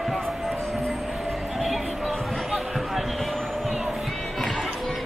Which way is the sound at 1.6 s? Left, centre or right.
Centre.